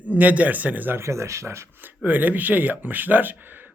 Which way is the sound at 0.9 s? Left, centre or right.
Right.